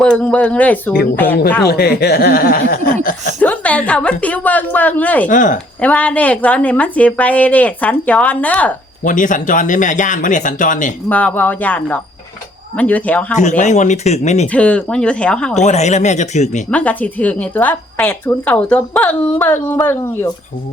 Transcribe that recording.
เบิงเบิงเลย089 089มันปิวเบิงเบิงเลย เออ แต่ว่าเลขตอนนี้มันสิไปเลขสัญจรเด้อ วันนี้สัญจรเนี่ยแม่ย่านมะเนี่ยสัญจรเนี่ย บ่ย่านดอก มันอยู่แถวเฮา ถึกไหม แล้ว วันนี้ถึกไหมนี่ ถือกมันอยู่แถวเฮา ตัวไหนแล้วแม่จะถึกนี่ มันก็สิถือกนี่ตัว809ตัวเบิงเบิงเบิงอยู่ โอ้